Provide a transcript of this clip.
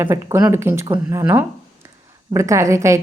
పెట్టుకొని ఉడికించుకుంటున్నాను. ఇప్పుడు కర్రీకి అయితే.